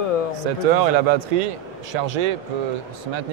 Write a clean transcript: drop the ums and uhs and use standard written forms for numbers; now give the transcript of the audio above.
7 heures et la batterie chargée peut se maintenir.